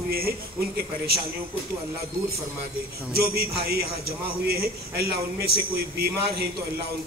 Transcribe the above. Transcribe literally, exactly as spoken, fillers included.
हुए हैं उनके परेशानियों को तो अल्लाह दूर फरमा दे। जो भी भाई यहाँ जमा हुए हैं अल्लाह उनमें से कोई बीमार हैं तो अल्लाह उनको।